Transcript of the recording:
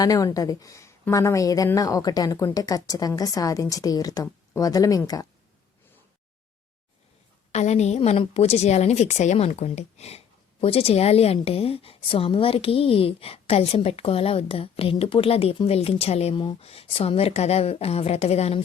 అలానే ఉంటుంది. మనం ఏదన్నా ఒకటి అనుకుంటే ఖచ్చితంగా సాధించి తీరుతాం, వదలం ఇంకా. అలానే మనం పూజ చేయాలని ఫిక్స్ అయ్యాం అనుకోండి. పూజ చేయాలి అంటే స్వామివారికి కలశం పెట్టుకోవాలా వద్దా, రెండు పూట్ల దీపం వెలిగించాలేమో, స్వామివారి కథ వ్రత విధానం.